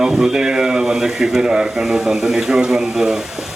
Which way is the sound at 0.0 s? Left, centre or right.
Centre.